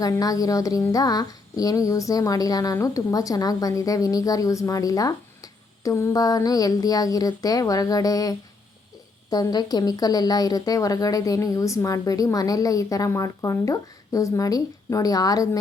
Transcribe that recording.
ಹಣ್ಣಾಗಿರೋದ್ರಿಂದ ಏನು ಯೂಸೇ ಮಾಡಿಲ್ಲ ನಾನು. ತುಂಬ ಚೆನ್ನಾಗಿ ಬಂದಿದೆ. ವಿನಿಗರ್ ಯೂಸ್ ಮಾಡಿಲ್ಲ. ತುಂಬಾ ಹೆಲ್ದಿಯಾಗಿರುತ್ತೆ. ಹೊರಗಡೆ ತಂದರೆ ಕೆಮಿಕಲ್ ಎಲ್ಲ ಇರುತ್ತೆ. ಹೊರಗಡೆದೇನು ಯೂಸ್ ಮಾಡಬೇಡಿ, ಮನೆಯಲ್ಲೇ ಈ ಥರ ಮಾಡಿಕೊಂಡು ಯೂಸ್ ಮಾಡಿ ನೋಡಿ. ಆರಿದ.